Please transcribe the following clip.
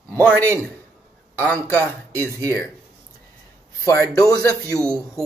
Morning, Anchor is here. For those of you who